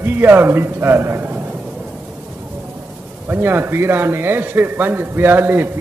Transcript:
کیا میٹھا لگ۔ پنجاں پیراں نے ایسے پنج پیالے۔